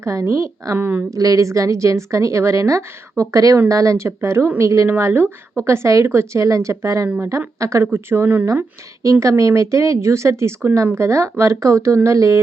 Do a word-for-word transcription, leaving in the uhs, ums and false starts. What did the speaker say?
కానీ లేడీస్ కానీ జెంట్స్ కానీ ఎవరైనా ఒక్కరే ఉండాలని చెప్పారు. మిగిలిన వాళ్ళు ఒక సైడ్కి వచ్చేయాలని చెప్పారనమాట. అక్కడ కూర్చొని ఉన్నాం. ఇంకా మేమైతే జ్యూసర్ తీసుకున్నాం కదా, వర్క్ అవుతుందో లేదో.